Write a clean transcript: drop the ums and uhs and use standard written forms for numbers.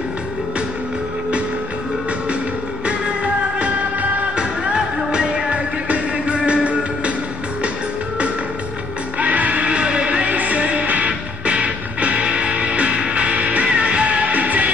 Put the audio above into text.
And I love, love, love, I love the way you groove. I love the motivation. And I love the